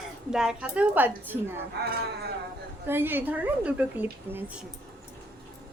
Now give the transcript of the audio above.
দেখাতেও পাচ্ছি না। তো এই যে এই ধরনের দুটো ক্লিপ কিনেছি।